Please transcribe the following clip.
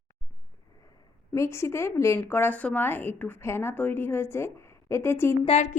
মিক্সিতে ব্লেন্ড করার সময় একটু ফেনা তৈরি হয়েছে, এতে চিন্তার কি।